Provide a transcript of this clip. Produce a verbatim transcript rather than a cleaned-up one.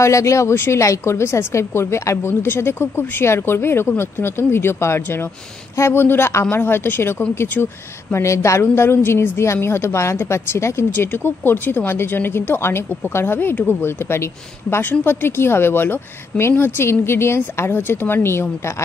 ভালো লাগলে অবশ্যই লাইক করবে, সাবস্ক্রাইব করবে আর বন্ধুদের সাথে খুব খুব শেয়ার করবে এরকম নতুন নতুন ভিডিও পাওয়ার জন্য। হ্যাঁ বন্ধুরা, আমার হয়তো সেরকম কিছু মানে দারুণ দারুণ জিনিস দিয়ে আমি হয়তো বানাতে পারছি না, কিন্তু যেটুকু করছি তোমাদের জন্য কিন্তু অনেক উপকার হবে, এটুকু বলতে পারি। বাসনপত্রে কি হবে বলো, মেন হচ্ছে ইনগ্রিডিয়েন্টস আর হচ্ছে তোমার নিয়মটা।